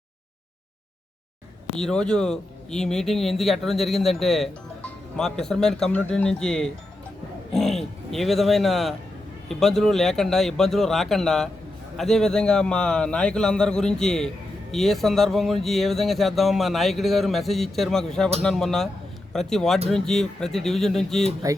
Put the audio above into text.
ఈరోజు ఈ మీటింగ్ ఎందుకు ఎట్టడం జరిగిందంటే, మా ఫిషర్మెన్ కమ్యూనిటీ నుంచి ఏ విధమైన ఇబ్బందులు లేకుండా, ఇబ్బందులు రాకుండా, అదేవిధంగా మా నాయకులందరి గురించి ఏ సందర్భం గురించి ఏ విధంగా చేద్దాం, మా నాయకుడి గారు మెసేజ్ ఇచ్చారు మాకు విశాఖపట్నాన్ని మొన్న. ప్రతి వార్డు నుంచి, ప్రతి డివిజన్ నుంచి.